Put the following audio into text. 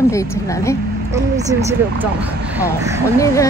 데이트를 하네. 언니 지금 집에 없잖아. 언니는.